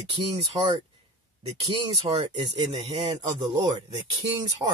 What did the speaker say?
The king's heart is in the hand of the Lord. The king's heart.